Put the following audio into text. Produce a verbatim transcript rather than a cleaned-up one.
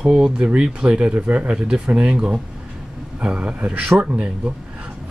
Hold the reed plate at a, at a different angle, uh, at a shortened angle.